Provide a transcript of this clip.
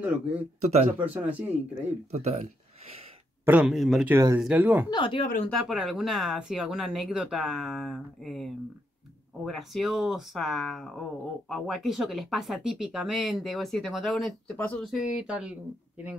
Lo que Total. Esa persona así es increíble. Total. Perdón, Marucha, ¿ibas a decir algo? No, te iba a preguntar por alguna, sí, alguna anécdota o graciosa o aquello que les pasa típicamente. O si te encontrás con te pasó, sí, tal. Tienen.